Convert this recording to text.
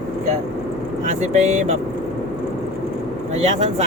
ก็อาจสิไปแบบ ระยะสั้นๆ